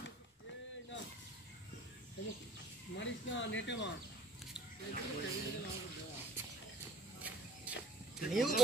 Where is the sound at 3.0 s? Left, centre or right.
Left.